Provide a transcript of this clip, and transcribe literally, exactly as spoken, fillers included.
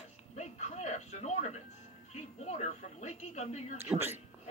Make crafts and ornaments. Keep water from leaking under your tree.